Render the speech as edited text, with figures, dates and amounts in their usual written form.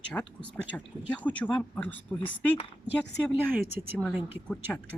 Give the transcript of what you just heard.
Спочатку я хочу вам розповісти, як з'являються ці маленькі курчатка.